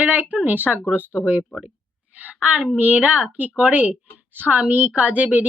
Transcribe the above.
একটু নেশাগ্রস্ত হয়ে পড়ে। আর মেয়েরা কী করে, স্বামী কাজে বেরিয়ে।